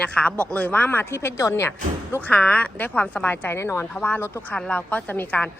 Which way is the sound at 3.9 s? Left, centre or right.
Left.